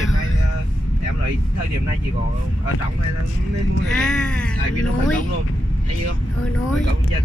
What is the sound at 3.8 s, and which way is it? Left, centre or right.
Speech, centre.